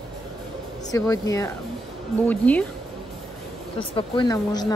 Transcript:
Сегодня будни, то спокойно можно.